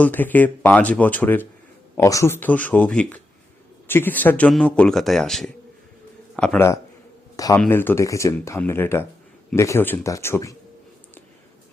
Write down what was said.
থেকে 5 বছরের অসুস্থ সৌভিক চিকিৎসার জন্য কলকাতায় আসে। আপনারা থাম্বনেল তো দেখেছেন, থাম্বনেল এটা দেখেওছেন তার ছবি।